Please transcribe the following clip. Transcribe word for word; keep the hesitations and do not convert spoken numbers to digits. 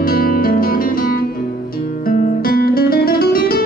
(no speech)